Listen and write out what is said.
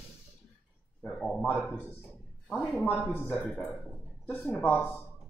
Or Matakusis. I think Matakusis is actually better. Just think about